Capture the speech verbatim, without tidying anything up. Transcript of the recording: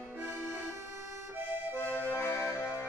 (no speech)